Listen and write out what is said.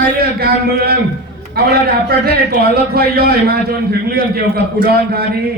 เรื่องการเมือง เอาระดับประเทศก่อนแล้วค่อยย่อยมาจนถึงเรื่องเกี่ยวกับอุดรธานี